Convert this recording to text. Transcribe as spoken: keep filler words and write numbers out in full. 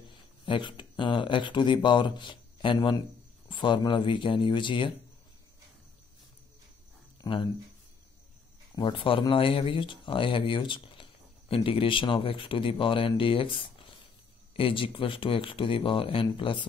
X, uh, x to the power n one formula we can use here. And what formula I have used? I have used integration of x to the power n dx is equals to x to the power n plus.